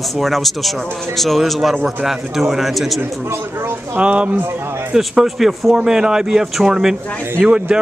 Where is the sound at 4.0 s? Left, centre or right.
Right.